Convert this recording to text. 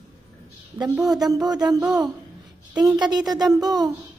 Dambo, Dambo, Dambo. Tingin ka dito, Dambo.